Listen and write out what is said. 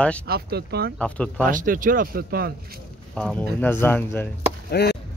75 75 84 75. Фаҳмо, ина занг занед.